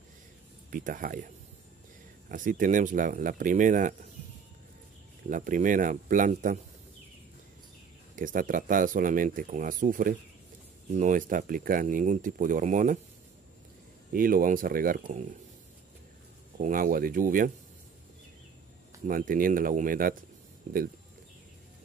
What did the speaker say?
Pitahaya. Así tenemos la primera planta que está tratada solamente con azufre, no está aplicada ningún tipo de hormona, y lo vamos a regar con agua de lluvia, manteniendo la humedad del